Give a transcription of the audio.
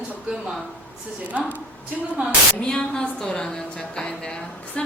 조금만 쓰지만 중국판 데미안 허스트라는 작가인데요. 그